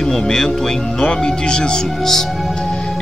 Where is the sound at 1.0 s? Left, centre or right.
Left.